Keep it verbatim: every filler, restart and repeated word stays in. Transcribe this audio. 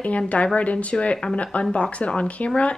And dive right into it. I'm gonna unbox it on camera.